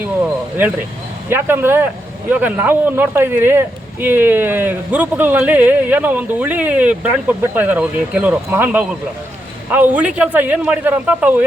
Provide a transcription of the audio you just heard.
ನೀವು ಹೇಳ್ರಿ. ಯಾಕಂದರೆ ಇವಾಗ ನಾವು ನೋಡ್ತಾ ಇದ್ದೀರಿ, ಈ ಗ್ರೂಪ್ಗಳಲ್ಲಿ ಏನೋ ಒಂದು ಹುಳಿ ಬ್ರ್ಯಾಂಡ್ ಕೊಟ್ಬಿಡ್ತಾ ಇದ್ದಾರೆ ಅವ್ರಿಗೆ ಕೆಲವರು ಮಹಾನ್ ಭಾವುಗಳು. ಆ ಹುಳಿ ಕೆಲಸ ಏನು ಮಾಡಿದಾರೆ ಅಂತ ತಾವು.